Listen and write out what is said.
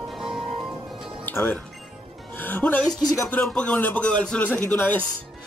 A ver. Una vez quise capturar un Pokémon en la Pokéball, solo se agitó una vez.